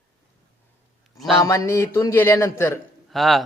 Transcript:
मामांनी इथून गेल्यानंतर. हा.